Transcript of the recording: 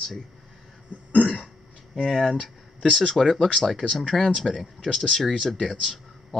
And this is what it looks like as I'm transmitting, just a series of dits.